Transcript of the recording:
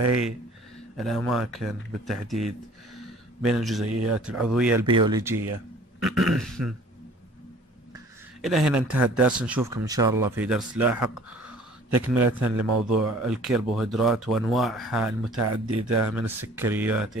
هي الأماكن بالتحديد بين الجزيئات العضوية البيولوجية. إلى هنا انتهى الدرس، نشوفكم إن شاء الله في درس لاحق تكملة لموضوع الكربوهيدرات وأنواعها المتعددة من السكريات.